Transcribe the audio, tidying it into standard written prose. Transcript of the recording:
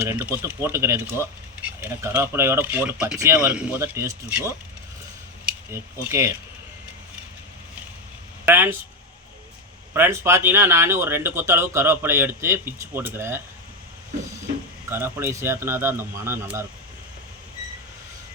ரெண்டு கொத்து போட்டுக்கிறேன் எதுக்கோ, ஏன்னா கருவேப்பிலையோட போட்டு பச்சையாக வறுக்கும் போது தான் டேஸ்ட் இருக்கும். ஓகே ஃப்ரெண்ட்ஸ் பார்த்தீங்கன்னா நான் ஒரு 2 கொத்து அளவு கருவேப்பிலை எடுத்து பிச்சு போட்டுக்கிறேன். கருவேப்பிலை சேர்த்துனா தான் அந்த மனம் நல்லாயிருக்கும்.